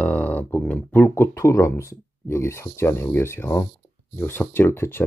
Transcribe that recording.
보면 불꽃 2를 한번 여기 삭제 안 해보겠어요. 이 삭제를 터치하면.